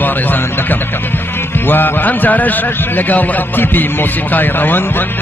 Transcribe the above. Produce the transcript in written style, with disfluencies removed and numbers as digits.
بەڕێزان دەکەم و ئەم جارەش لەگەڵ تیپی مۆسیقای ڕەوەند.